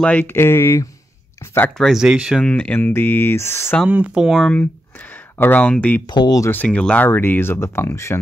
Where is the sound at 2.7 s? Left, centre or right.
Left.